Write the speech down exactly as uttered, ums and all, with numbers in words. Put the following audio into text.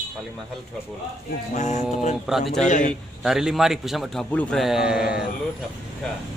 Paling mahal dua puluh. Uh, mantep, Oh, berarti dari dari lima ribu sampai dua puluh, friend. dua puluh dapat tiga.